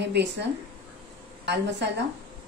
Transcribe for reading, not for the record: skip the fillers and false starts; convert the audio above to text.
बेसन, लाल मसाला.